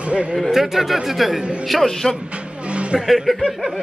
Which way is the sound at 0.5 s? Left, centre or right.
Centre.